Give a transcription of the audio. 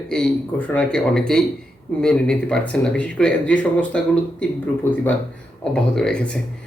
এই ঘোষণাকে অনেকেই মেনে নিতে পারছেন না, বিশেষ করে এনজিও সংস্থাগুলো তীব্র প্রতিবাদ অব্যাহত রেখেছে।